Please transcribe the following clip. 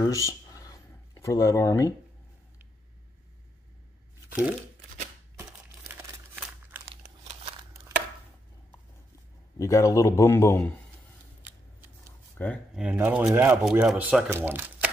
For that army. Cool. You got a little boom boom. Okay, and not only that, but we have a second one.